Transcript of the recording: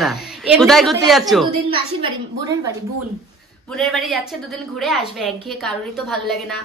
কোথায় ঘুরতে যাচ্ছ? দুদিন মাসির বাড়ি, বোনের বাড়ি, বোনের বাড়ি যাচ্ছে, দুদিন ঘুরে আসবে। একঘেয়ে কারোরই তো ভালো লাগে না।